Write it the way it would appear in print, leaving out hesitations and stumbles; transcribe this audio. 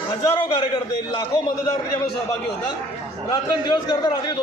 हजारो कार्यकर्ते, लाखो मतदार त्याच्यामध्ये सहभागी होतात. रात्रंदिवस करता रात्री.